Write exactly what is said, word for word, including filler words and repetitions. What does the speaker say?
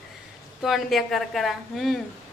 तोंड बेकार करा. हम्म.